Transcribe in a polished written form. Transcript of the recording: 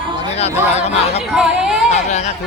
ตอนนี้ก็ทยอยเข้ามาครับ การแสดงก็คือ